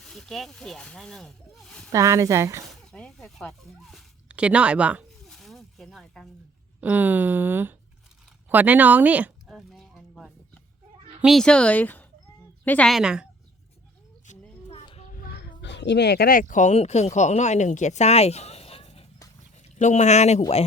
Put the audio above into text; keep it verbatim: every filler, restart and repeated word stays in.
อีแกงเขียนหน่อยหนึ่ง ตาในใจ ไปไปขวด เขียนหน่อยบ่ อืมเขียนหน่อยตาม อืมขวดในน้องนี่ เออแม่อันบอล มีเฉยไม่ใช่อะนะอีแม่ก็ได้ของเครื่องของน้อยหนึ่งเกียรติไส้ลงมาหาในหวย